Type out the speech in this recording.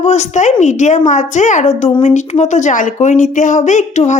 অবস্থায় মিডিয়াম আঁচে আরও 2 মিনিট মতো জাল করে নিতে হবে। একটু।